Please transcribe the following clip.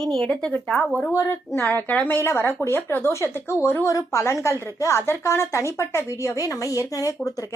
எடுத்துக்கிட்டா ஒரு ஒரு கிழமையில வரக்கூடிய பிரதோஷத்துக்கு ஒரு ஒரு பலன்கள் இருக்கு. அதற்கான தனிப்பட்ட வீடியோவே நம்ம ஏற்கனவே கொடுத்துருக்கேன்.